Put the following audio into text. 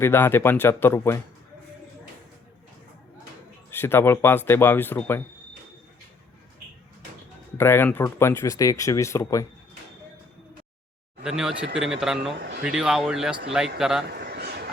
10 ते 75 रुपये. सीताफळ 5 ते 22 रुपये. ड्रॅगन फ्रूट 25 ते 120 रुपये. धन्यवाद शेतकरी मित्रांनो. व्हिडिओ आवडल्यास लाईक करा.